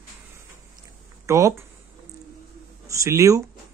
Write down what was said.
Top, sleeve.